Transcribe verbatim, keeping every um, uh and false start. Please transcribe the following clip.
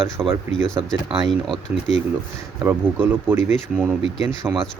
সবার প্রিয় সাবজেক্ট আইন, অর্থনীতি এগুলো। তারপর ভূগোল ও পরিবেশ, মনোবিজ্ঞান, সমাজ।